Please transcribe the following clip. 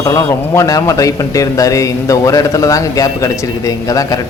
ரொம்ப நேரமாக ட்ரை பண்ணிட்டே இருந்தார். இந்த ஒரு இடத்துல தாங்க கேப் கிடச்சிருக்குது. இங்கே தான் கரெக்டாக.